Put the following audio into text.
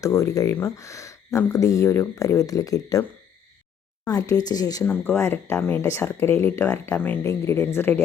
കോരി കഴിയുമ്പോൾ നമുക്കിത് ഈ ഒരു പരുവത്തിൽ കിട്ടും. മാറ്റി വെച്ച ശേഷം നമുക്ക് വരട്ടാൻ വേണ്ട, ശർക്കരയിലിട്ട് വരട്ടാൻ വേണ്ട ഇൻഗ്രീഡിയൻസ് റെഡി.